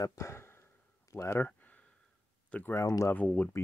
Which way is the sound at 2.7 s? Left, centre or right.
Left.